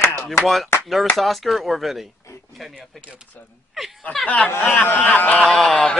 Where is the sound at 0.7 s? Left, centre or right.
Left.